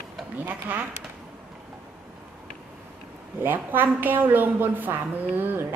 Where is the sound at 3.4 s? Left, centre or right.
Right.